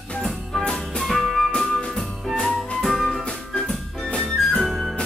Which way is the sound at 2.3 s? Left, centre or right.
Centre.